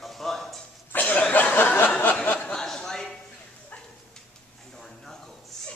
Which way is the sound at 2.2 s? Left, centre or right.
Left.